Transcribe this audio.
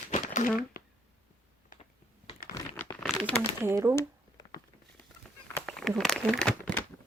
그냥 이 상태로 이렇게.